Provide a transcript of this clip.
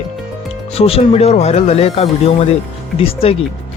Social मीडियावर viral झालेल्या एका व्हिडिओमध्ये दिसतंय की.